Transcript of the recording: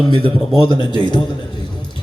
ഇത് പ്രബോധനം ചെയ്തു.